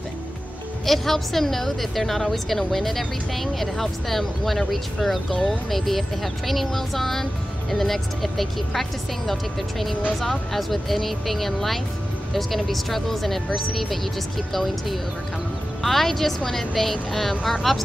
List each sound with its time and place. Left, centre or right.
0.8 s a woman's voice: centre